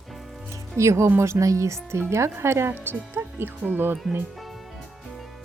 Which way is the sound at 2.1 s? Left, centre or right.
Right.